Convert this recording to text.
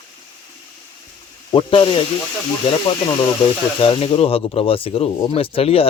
ಒಟ್ಟಾರೆಯಾಗಿ ಈ ಜಲಪಾತ ನೋಡಲು ಬಯಸುವ ಚಾರಣಿಗರು ಹಾಗೂ ಪ್ರವಾಸಿಗರು ಒಮ್ಮೆ ಸ್ಥಳೀಯ.